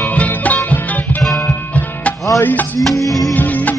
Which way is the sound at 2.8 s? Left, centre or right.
Centre.